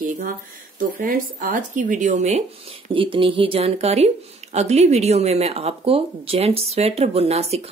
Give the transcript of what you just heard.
तो फ्रेंड्स, आज की वीडियो में इतनी ही जानकारी। अगली वीडियो में मैं आपको जेंट्स स्वेटर बुनना सिखा।